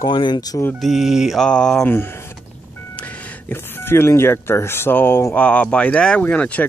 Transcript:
Going into the fuel injector. So by that, we're gonna check.